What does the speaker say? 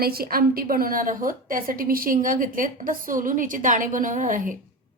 याची आमटी बनवणार आहोत. त्यासाठी मी शेंगा घेतलेत. आता सोलून याचे दाणे बनवणार आहे.